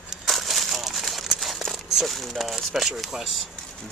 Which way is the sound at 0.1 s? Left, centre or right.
Centre.